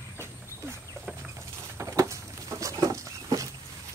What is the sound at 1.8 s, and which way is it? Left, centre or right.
Patter, right.